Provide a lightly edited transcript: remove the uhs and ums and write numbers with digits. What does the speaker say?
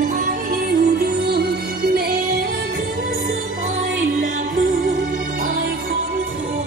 Ai yêu đương, mẹ cứ giúp ai lạc bước, ai khốn khổ.